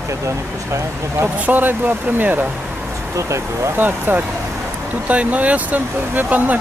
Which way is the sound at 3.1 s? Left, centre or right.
Right.